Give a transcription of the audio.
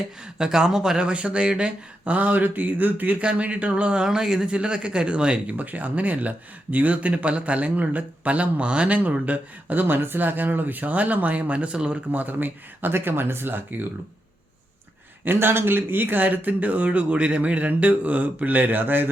കാമപരവശതയുടെ ആ ഒരു ഇത് തീർക്കാൻ വേണ്ടിയിട്ടുള്ളതാണ് എന്ന് ചിലരൊക്കെ കരുതുമായിരിക്കും. പക്ഷേ അങ്ങനെയല്ല. ജീവിതത്തിന് പല തലങ്ങളുണ്ട്, പല മാനങ്ങളുണ്ട്. അത് മനസ്സിലാക്കാനുള്ള വിശാലമായ മനസ്സുള്ളവർക്ക് മാത്രമേ അതൊക്കെ മനസ്സിലാക്കുകയുള്ളൂ. എന്താണെങ്കിലും ഈ കാര്യത്തിനോടുകൂടി രമയുടെ രണ്ട് പിള്ളേർ, അതായത്